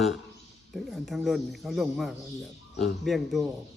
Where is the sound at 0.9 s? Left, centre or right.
Centre.